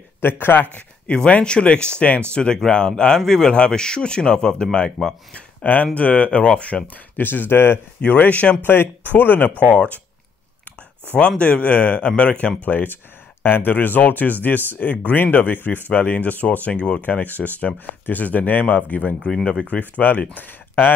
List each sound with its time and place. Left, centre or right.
0.2 s speech: left
1.1 s speech: left
5.6 s speech: left
6.7 s speech: centre
7.2 s speech: left
8.0 s speech: left
9.7 s speech: left
11.1 s speech: left
12.6 s speech: left
17.7 s speech: left
18.2 s speech: left